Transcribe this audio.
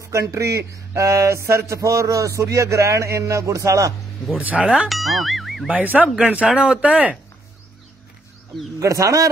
Country search for Surya Grahan in Gudsala. Gudsala? हाँ। भाई साहब, गणसाना होता है। गड़साना।